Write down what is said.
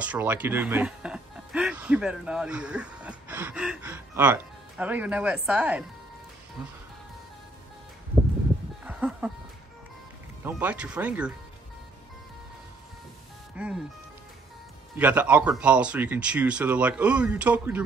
Like you do me. You better not either. All right. I don't even know what side. Don't bite your finger. You got that awkward pause so you can chew, so they're like, oh, you talk with your